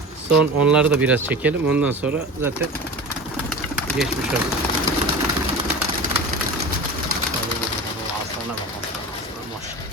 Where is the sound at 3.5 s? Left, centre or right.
Centre.